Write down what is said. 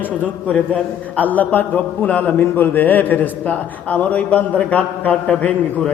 সুযোগ করে দেন। আল্লাহ পাক রব্বুল আলামিন বলবে, এ ফেরেশতা, আমার ওই বান্দার ঘাটটা ভেঙে ঘুরে।